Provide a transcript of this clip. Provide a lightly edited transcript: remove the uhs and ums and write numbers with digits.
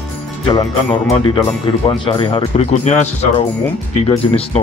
Jalankan norma di dalam kehidupan sehari-hari. Berikutnya secara umum, tiga jenis norma.